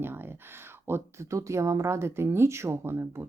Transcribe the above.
От тут я вам радити нічого не буду.